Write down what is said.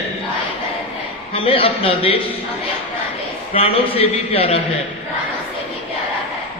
हमें अपना देश प्राणों से भी प्यारा है।